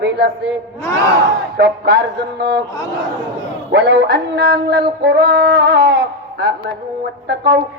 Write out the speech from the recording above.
আছে? সব কার জন্য? ওয়ালাউ আন্না আহলাল কুরা আমানু ওয়াত্তাকাউ।